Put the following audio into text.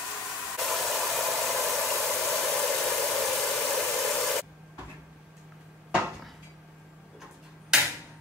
(no speech)